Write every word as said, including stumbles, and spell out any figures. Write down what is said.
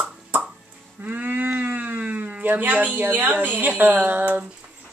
Mmm, yum, yummy, yum, yum, yummy. Yum.